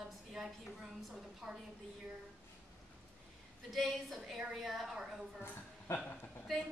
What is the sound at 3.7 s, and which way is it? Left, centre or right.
A woman's voice, centre.